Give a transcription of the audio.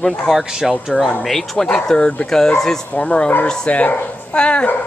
Park shelter on May 23rd because his former owners said,